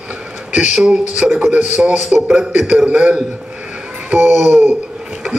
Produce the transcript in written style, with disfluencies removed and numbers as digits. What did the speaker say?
Qui chante sa reconnaissance au prêtre éternel pour.